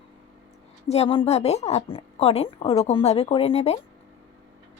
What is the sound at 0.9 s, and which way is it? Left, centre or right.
Speech, left.